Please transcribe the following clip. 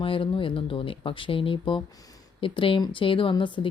എന്നും തോന്നി. പക്ഷേ ഇനിയിപ്പോൾ ഇത്രയും ചെയ്തു വന്ന സ്ഥിതിക്ക്.